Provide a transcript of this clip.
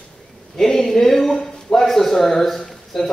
Any new Lexus earners since